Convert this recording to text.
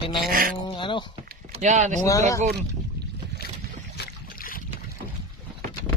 Ng ano? Yan, Bunga. Dragon.